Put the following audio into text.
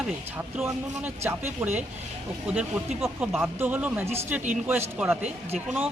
ছাত্র আন্দোলনের চাপে পড়ে ওদের কর্তৃপক্ষ বাধ্য হলো ম্যাজিস্ট্রেট ইনকোয়েস্ট করাতে। যে কোনো।